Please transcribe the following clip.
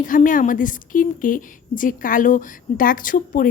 ঘামে আমাদের স্কিনকে যে কালো দাগ ছোপ পড়ে।